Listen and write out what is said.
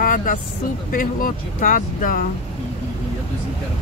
Super lotada.